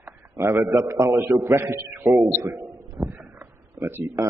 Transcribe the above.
Maar werd dat alles ook weggeschoven. Met die